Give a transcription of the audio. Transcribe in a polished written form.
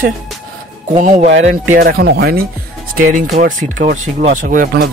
কোনো wire and টেয়ার এখনো হয়নি। Steering cover, seat cover সেগুলো আশা করি আপনারা।